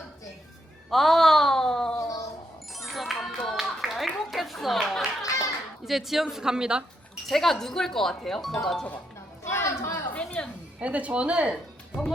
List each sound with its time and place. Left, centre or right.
0.9 s a sound: centre
2.0 s child singing: left
2.7 s music: centre
3.4 s a sound: centre
5.2 s children playing: left
5.8 s speech: centre
7.3 s speech: centre
9.4 s chatter: left
10.2 s a sound: centre
10.8 s speech: right